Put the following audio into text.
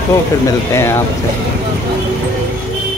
तो फिर मिलते हैं आपसे।